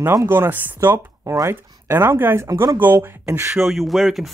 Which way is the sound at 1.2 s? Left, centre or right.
Right.